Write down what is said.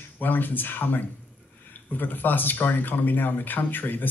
Wellington's humming. We've got the fastest growing economy now in the country.